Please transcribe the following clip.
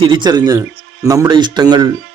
തിരിച്ചറിഞ്ഞ് നമ്മുടെ ഇഷ്ടങ്ങൾ